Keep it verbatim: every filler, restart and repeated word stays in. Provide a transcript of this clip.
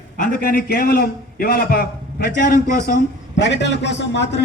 అందుకని కేవలం ఇవాళ ప- ప్రచారం కోసం, ప్రకటనల కోసం మాత్రమే.